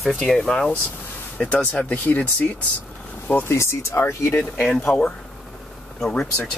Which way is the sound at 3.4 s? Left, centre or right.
Left.